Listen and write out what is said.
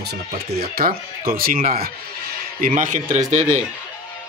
En la parte de acá, consigna imagen 3D de